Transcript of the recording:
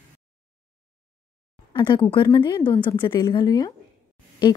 आता कुकरमध्ये 2 चमचे तेल घालूया. 1